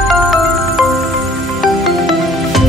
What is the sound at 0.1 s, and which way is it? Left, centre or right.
Music, centre.